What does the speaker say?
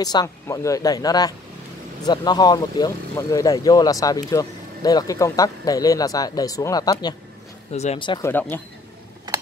Xăng, mọi người đẩy nó ra, giật nó ho một tiếng, mọi người đẩy vô là xài bình thường. Đây là cái công tắc, đẩy lên là xài, đẩy xuống là tắt nha. Rồi giờ em sẽ khởi động nha.